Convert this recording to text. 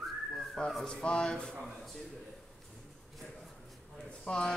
5, that's 5. 5.